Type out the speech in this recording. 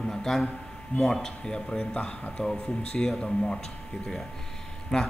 Menggunakan mod ya, perintah atau fungsi atau mod gitu ya. Nah,